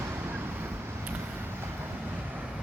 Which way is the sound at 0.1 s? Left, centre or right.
Right.